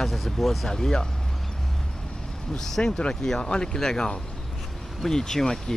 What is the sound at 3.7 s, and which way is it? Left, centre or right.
Speech, centre.